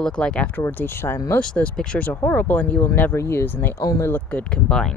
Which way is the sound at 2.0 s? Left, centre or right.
Left.